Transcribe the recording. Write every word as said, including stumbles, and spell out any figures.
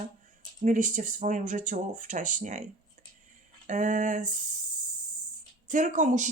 mieliście w swoim życiu wcześniej. Tylko musicie